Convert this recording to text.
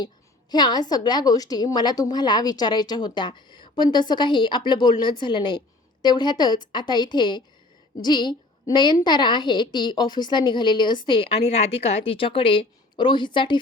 ह्या सगळ्या गोष्टी मला तुम्हाला विचारायच्या होत्या, पण तसं काही आपलं बोलणंच झालं नाही. तेवढ्यातच आता इथे जी नयनतारा आहे ती ऑफिसला निघालेली असते आणि राधिका तिच्याकडे रोहितचा.